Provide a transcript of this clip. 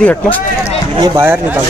हटना, ये बाहर निकाल।